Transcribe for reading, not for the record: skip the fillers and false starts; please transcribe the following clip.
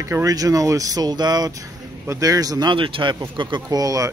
Original is sold out, but there's another type of Coca-Cola.